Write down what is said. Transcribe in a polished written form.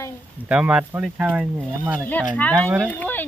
તમારે થોડી ખાવાની, અમારે ખાવાની, કા બરોબર? હોય.